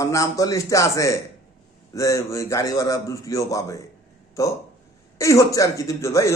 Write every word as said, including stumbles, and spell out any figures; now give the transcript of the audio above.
নাম তো লিস্টে আছে যে ওই গাড়ি ভাড়া ব্রুসলিও পাবে। তো এই হচ্ছে আর কি ডিপজল ভাই।